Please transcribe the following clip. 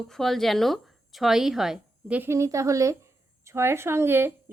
যোগফল যেন 6ই হয়। দেখে নি তাহলে, 6-এর সঙ্গে।